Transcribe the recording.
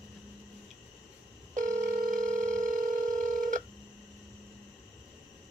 (no speech)